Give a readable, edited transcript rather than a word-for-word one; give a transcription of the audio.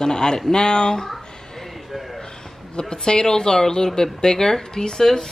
Going to add it now. The potatoes are a little bit bigger pieces.